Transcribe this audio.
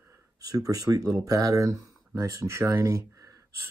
Super sweet little pattern, nice and shiny.